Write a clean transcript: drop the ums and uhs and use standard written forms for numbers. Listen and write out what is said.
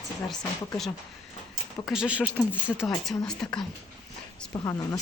Зараз вам покажу. Покажу, що ж там за ситуація у нас така. Погано у нас.